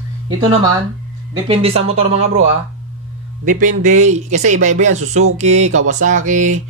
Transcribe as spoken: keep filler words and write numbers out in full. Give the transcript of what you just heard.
Ito naman, depende sa motor mga bro ah. Depende, kasi iba-iba yan, Suzuki, Kawasaki.